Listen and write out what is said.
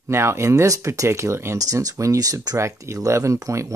Now, in this particular instance, when you subtract 11.1